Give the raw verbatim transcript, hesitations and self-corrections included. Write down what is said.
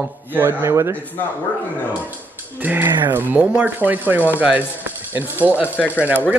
Floyd Mayweather? It's not working though. Damn, Momart twenty twenty-one, guys, in full effect right now. We're gonna